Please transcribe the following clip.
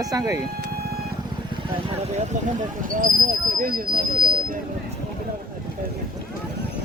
सांगा की. मला यातला नंबर. रेंज.